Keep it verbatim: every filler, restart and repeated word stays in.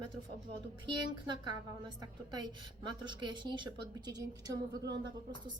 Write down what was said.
Obwodu. Piękna kawa, ona jest tak tutaj, ma troszkę jaśniejsze podbicie, dzięki czemu wygląda po prostu.